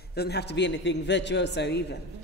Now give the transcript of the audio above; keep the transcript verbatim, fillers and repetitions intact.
Doesn't have to be anything virtuoso even.